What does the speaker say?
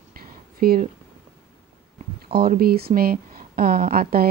फिर और भी इसमें आता है।